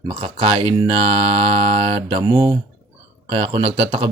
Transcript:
Makakain na damo. Kaya ako nagtataka.